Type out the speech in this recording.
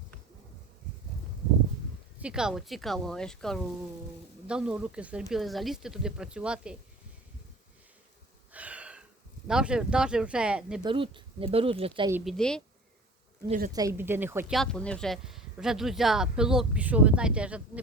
Цікаво, цікаво, я ж кажу, давно руки свербіли залізти туди працювати. Даже вже не беруть вже цієї біди. Вони вже цієї біди не хочуть, вони вже, друзі, пилок пішов, ви знаєте, я вже не.